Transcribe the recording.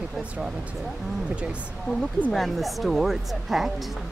People are striving to produce. Well, looking around the store, it's packed.